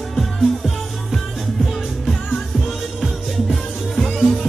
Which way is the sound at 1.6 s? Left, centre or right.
Centre.